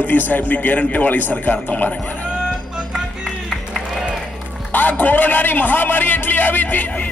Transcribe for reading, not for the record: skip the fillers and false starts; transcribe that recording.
મોદી સાહેબની ગેરંટી વાળી સરકાર તમારે ઘેર. આ કોરોનાની મહામારી એટલી આવી હતી.